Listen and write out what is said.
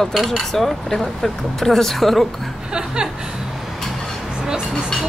Тоже все, приложила руку. Взрослый стул.